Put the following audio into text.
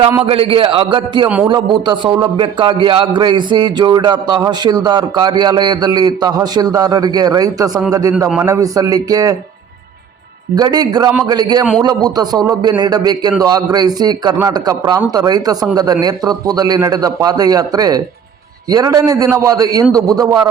ಗ್ರಾಮಗಳಿಗೆ ಅಗತ್ಯ ಮೂಲಭೂತ ಸೌಲಭ್ಯಕ್ಕಾಗಿ ಆಗ್ರಹಿಸಿ ಜೋಯಿಡಾ ತಹಶೀಲ್ದಾರ್ ಕಾರ್ಯಾಲಯದಲ್ಲಿ ತಹಶೀಲ್ದಾರರಿಗೆ ರೈತ ಸಂಘದಿಂದ ಮನವಿ ಸಲ್ಲಿಕೆ. ಗಡಿ ಗ್ರಾಮಗಳಿಗೆ ಮೂಲಭೂತ ಸೌಲಭ್ಯ ನೀಡಬೇಕೆಂದು ಆಗ್ರಹಿಸಿ ಕರ್ನಾಟಕ ಪ್ರಾಂತ ರೈತ ಸಂಘದ ನೇತೃತ್ವದಲ್ಲಿ ನಡೆದ ಪಾದಯಾತ್ರೆ ಎರಡನೇ ದಿನವಾದ ಇಂದು ಬುಧವಾರ.